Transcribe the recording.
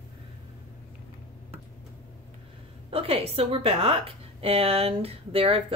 Okay, so we're back, and there I've